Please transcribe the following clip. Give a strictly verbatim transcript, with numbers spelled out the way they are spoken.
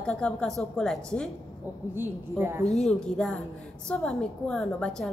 Akakabukasa okukola ki? Okuyingira. Okuyingira. So bamikwano, bakyala.